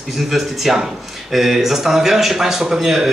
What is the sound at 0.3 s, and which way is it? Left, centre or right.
A man's voice, centre.